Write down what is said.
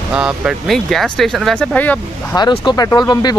नहीं gas station, वैसे भाई अब हर उसको पेट्रोल पंप भी।